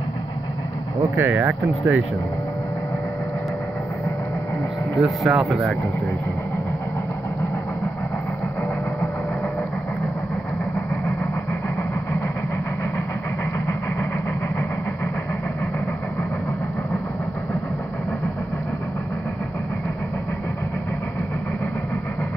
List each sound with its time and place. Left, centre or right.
1.1 s speech: right
4.9 s speech: centre